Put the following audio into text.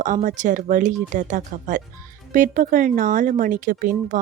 அமைச்சர் வெளியிட்ட தகவல். பிற்பகல் 4 மணிக்கு பின்.